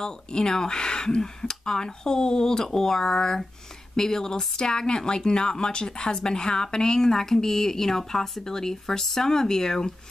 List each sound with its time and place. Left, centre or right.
0.0 s a woman's voice: left